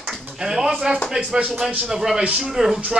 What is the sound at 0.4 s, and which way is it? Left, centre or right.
Speech, centre.